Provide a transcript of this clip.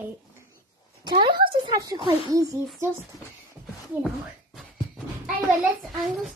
Tiny house is actually quite easy. It's just, you know. Anyway, I'm just